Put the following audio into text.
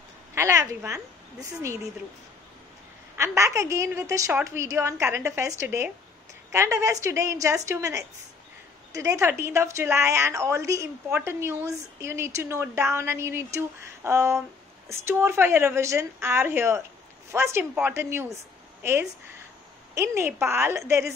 Hello everyone, this is Nidhi Dhruv. I'm back again with a short video on current affairs today. Current affairs today in just 2 minutes. Today 13th of July, and all the important news you need to note down and you need to store for your revision are here. First important news is in Nepal there is